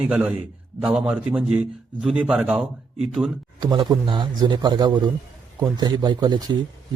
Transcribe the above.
निघालो आहे. धावा मारुती म्हणजे जुने पारगाव. इथून तुम्हाला पुन्हा जुने पारगाववरून कोणत्याही बाईकवाल्याची.